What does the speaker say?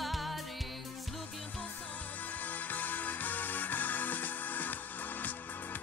Everybody's looking for something.